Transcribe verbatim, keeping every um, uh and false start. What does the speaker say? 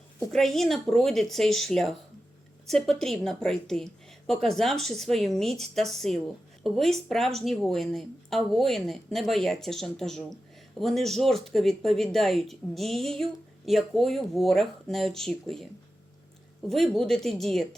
Україна пройде цей шлях. Це потрібно пройти, показавши свою міць та силу. Ви справжні воїни, а воїни не бояться шантажу. Вони жорстко відповідають дією, якою ворог не очікує. Ви будете діяти.